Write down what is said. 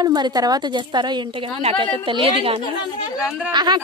మరి తర్వాత చేస్తారో ఏంటి కానీ నాకైతే తెలియదు కానీ. ఆహా.